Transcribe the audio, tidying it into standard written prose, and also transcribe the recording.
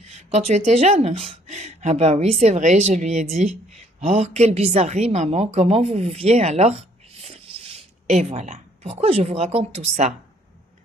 Quand tu étais jeune? Ah ben oui, c'est vrai, je lui ai dit. Oh, quelle bizarrerie, maman, comment vous viviez alors? Et voilà. Pourquoi je vous raconte tout ça?